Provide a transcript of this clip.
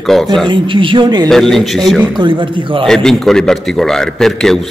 Cosa? Per l'incisione e i piccoli particolari. E piccoli particolari. Perché?